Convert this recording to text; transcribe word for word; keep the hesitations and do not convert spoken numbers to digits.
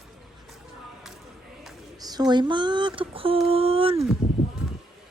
สวยมากทุกคน